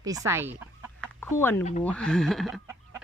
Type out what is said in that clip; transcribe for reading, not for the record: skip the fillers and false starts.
ไปใส่ ขั้วหนู